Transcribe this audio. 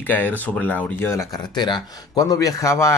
Caer sobre la orilla de la carretera cuando viajaba.